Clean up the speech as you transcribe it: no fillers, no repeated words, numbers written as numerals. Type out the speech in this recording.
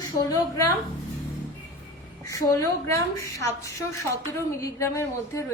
16 গ্রাম, 16 গ্রাম 717 মিলিগ্রামের মধ্যে।